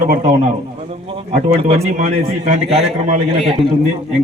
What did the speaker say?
పడతా ఉన్నారు. అటువంటివన్నీ మానేసి ఇట్లాంటి కార్యక్రమాలు గిన పెట్టుంటుంది.